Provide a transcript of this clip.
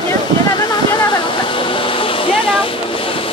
Viens, viens là, non, non, viens là, Valentin. Viens là.